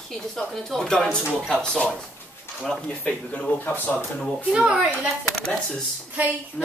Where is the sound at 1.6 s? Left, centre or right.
Centre.